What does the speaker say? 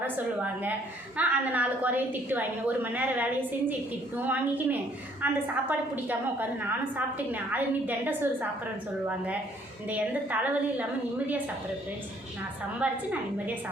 சொல்லுவாங்க. அந்த 4 குறையும் திட்டு வாங்கினேன். 1 மணி நேரம் வேலையை செஞ்சு திட்டும் வாங்கிக்கின்னு அந்த சாப்பாடு பிடிக்காம உட்காந்து நானும் சாப்பிட்டுக்கினேன். அது நீ தண்டை சோறு சாப்பிட்றேன்னு சொல்லுவாங்க. இந்த எந்த தலைவலியும் இல்லாமல் நிம்மதியாக சாப்பிட்றேன் ஃப்ரெண்ட்ஸ். நான் சம்பாரித்து நான் நிம்மதியாக.